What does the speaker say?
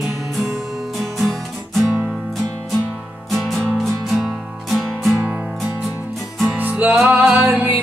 Fly me.